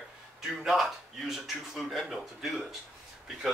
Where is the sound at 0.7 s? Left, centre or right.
Centre.